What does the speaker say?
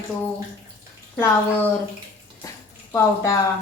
Flower, Pawta.